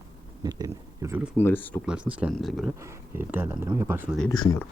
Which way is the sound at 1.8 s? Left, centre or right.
Centre.